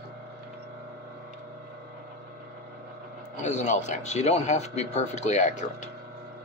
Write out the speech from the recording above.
As in all things, you don't have to be perfectly accurate.